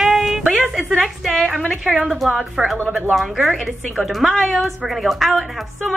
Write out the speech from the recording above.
But yes, it's the next day. I'm gonna carry on the vlog for a little bit longer. It is Cinco de Mayo, so we're gonna go out and have so much